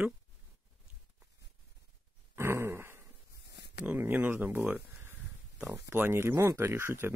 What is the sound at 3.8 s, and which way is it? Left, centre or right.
Speech, right.